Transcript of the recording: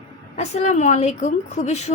আসসালামু আলাইকুম। খুবই।